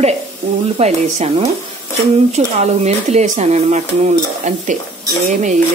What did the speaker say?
ఇప్పుడే ఉల్లిపాయలు వేసాను, కొంచెం 4 మెంతులు వేసాను అనమాట నూనెలో, అంతే, ఏమీ.